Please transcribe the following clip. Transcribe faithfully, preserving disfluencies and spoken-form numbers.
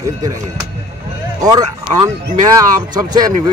खेलते रहे। और मैं आप सबसे।